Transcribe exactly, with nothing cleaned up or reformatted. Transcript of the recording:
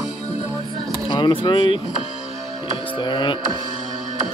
Time and a three. Yeah, it's there, isn't it?